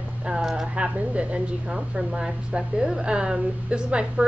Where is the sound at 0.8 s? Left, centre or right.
Right.